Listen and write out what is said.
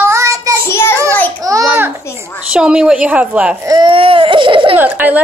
She has like one thing left. Show me what you have left. Look, I left.